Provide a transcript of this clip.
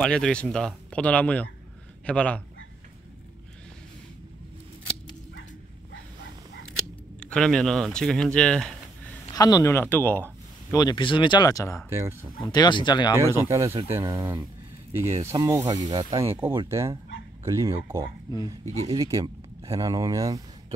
알려드리겠습니다. 포도나무요. 해봐라. 그러면은 지금 현재 한 논 요 놔두고 요거 이제 비스듬히 잘랐잖아. 대각선. 대각선 자른 게 아무래도 대각선 잘랐을 때는 이게 삽목하기가 땅에 꼽을 때 걸림이 없고 이게 이렇게 해놔 놓으면.